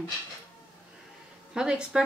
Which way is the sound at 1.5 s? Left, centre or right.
Centre.